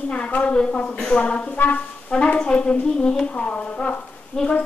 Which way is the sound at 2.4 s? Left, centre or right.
Left.